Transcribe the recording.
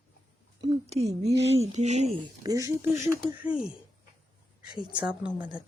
Ти біжи, біжи, біжи, біжи, біжи. Ще й цапнув мене.